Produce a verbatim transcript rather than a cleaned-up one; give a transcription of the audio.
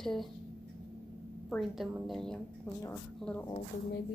To breed them when they're young, when they're a little older, maybe.